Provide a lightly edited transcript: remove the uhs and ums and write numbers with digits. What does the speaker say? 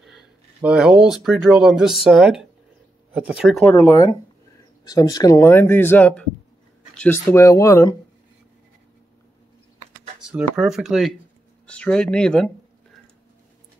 My hole's pre-drilled on this side at the 3/4 line. So I'm just going to line these up just the way I want them, so they're perfectly straight and even.